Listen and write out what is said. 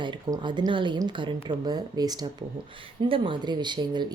இருக்கும். அதனாலையும் கரண்ட் ரொம்ப வேஸ்ட்டாக போகும். இந்த மாதிரி விஷயங்கள்.